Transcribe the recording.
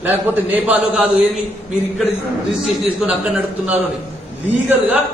లేకపోతే నేపాల్ కాదు, ఏమి మీరు ఇక్కడ రిజిస్ట్రేషన్ చేసుకుని అక్కడ నడుపుతున్నారు అని. లీగల్ గా.